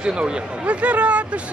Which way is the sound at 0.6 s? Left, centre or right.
Right.